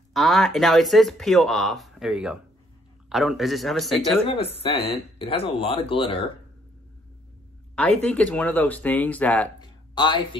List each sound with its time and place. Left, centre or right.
0.1 s speech: centre
4.6 s speech: centre
7.7 s speech: centre